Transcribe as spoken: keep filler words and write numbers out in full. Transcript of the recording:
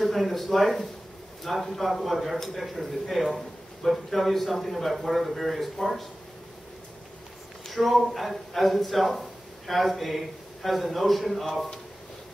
Kind of slide, not to talk about the architecture in detail, but to tell you something about what are the various parts. Shro as itself has a, has a notion of